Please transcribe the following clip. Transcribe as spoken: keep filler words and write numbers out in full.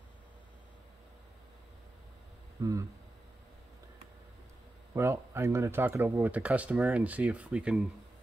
Hmm. Well, I'm gonna talk it over with the customer and see if we can